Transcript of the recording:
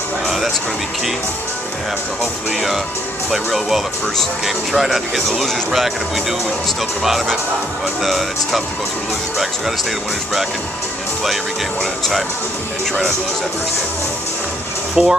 That's going to be key. We have to hopefully play real well the first game. Try not to get in the loser's bracket. If we do, we can still come out of it. But it's tough to go through the loser's bracket. So we got to stay in the winner's bracket and play every game one at a time and try not to lose that first game. For